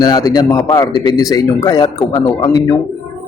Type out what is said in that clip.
Na natin yan mga par, depende sa inyong gayat kung ano ang inyong